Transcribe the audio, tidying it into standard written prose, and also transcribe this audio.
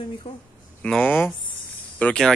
Mijo? No. Pero quien